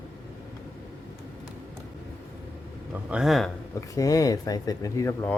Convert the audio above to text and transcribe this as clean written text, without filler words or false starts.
โอเค ใส่เสร็จเป็นที่เรียบร้อย